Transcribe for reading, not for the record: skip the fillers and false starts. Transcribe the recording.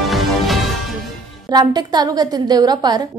रामटेक तालुक्यातील देवरापार.